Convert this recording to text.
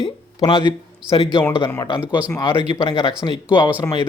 పునాది సరిగ్గా ఉండదన్నమాట. అందుకోసం ఆరోగ్యపరంగా రక్షణ ఎక్కువ అవసరమయ్యేది.